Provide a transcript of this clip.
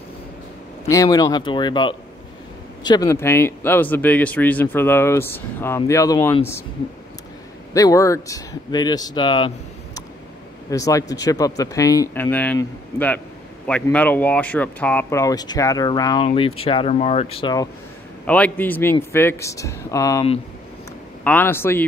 And we don't have to worry about chipping the paint. That was the biggest reason for those. The other ones, they worked. They just like to chip up the paint, and then that like metal washer up top would always chatter around and leave chatter marks. So I like these being fixed. Honestly,